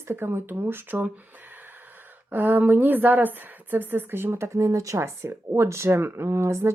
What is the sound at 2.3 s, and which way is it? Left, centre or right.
A woman's voice, right.